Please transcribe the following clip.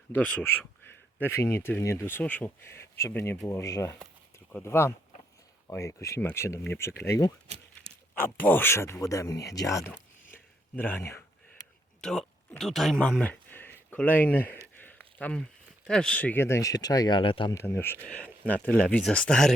Do suszu. Definitywnie do suszu, żeby nie było, że tylko dwa. Ojejku, ślimak się do mnie przykleił. A poszedł ode mnie, dziadu. Draniu. To tutaj mamy kolejny. Tam też jeden się czai, ale tamten już na tyle widzę stary.